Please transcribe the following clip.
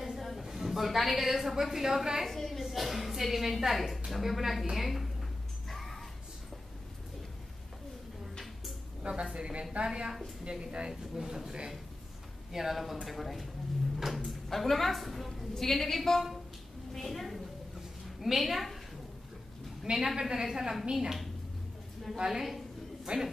Volcánica ya se ha puesto y la otra es sedimentaria. La voy a poner aquí, ¿eh? Roca sedimentaria. Voy a quitar este punto 3 y ahora lo pondré por ahí. ¿Alguno más? Siguiente equipo. Mena. Mena. Mena pertenece a las minas, ¿vale? Bueno.